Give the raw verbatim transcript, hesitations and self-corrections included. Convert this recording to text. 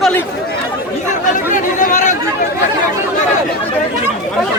Colleague.